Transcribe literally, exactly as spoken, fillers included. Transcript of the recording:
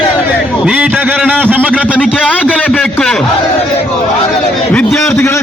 Neat ಹಗರಣ ಸಮಗ್ರ ತನಿಖೆ ಆಗಲೇಬೇಕು. ವಿದ್ಯಾರ್ಥಿಗಳ.